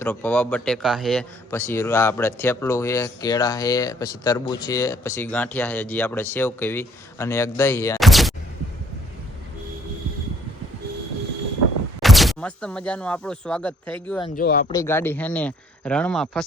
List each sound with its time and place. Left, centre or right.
0.0 s speech: centre
7.9 s a sound: centre
12.0 s speech: centre
14.3 s speech: left
14.7 s speech: centre